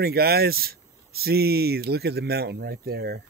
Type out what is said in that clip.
Morning, guys. See, look at the mountain right there.